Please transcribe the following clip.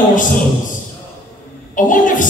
Ourselves. I wonder if